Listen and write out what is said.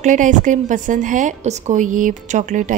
Chocolate ice cream पसंद है उसको ये चॉकलेट।